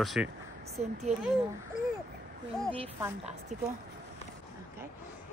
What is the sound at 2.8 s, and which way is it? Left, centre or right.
Speech, centre.